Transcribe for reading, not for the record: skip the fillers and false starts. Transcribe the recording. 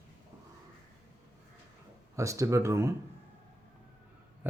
First bedroom.